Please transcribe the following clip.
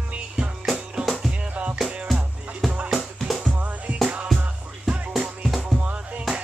Me and you don't care about where I've been. You know I used to be in 1D. People want me for one thing.